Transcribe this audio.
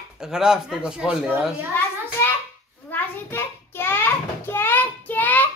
Γράψτε τα σχόλια. Βγάζετε και.